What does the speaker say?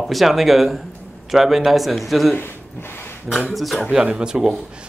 不像那个 driving license，就是你们之前我不晓得你们出国。